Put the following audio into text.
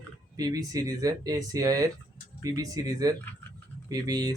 PB সিরিজের, ACI এর PB সিরিজের, পিবি।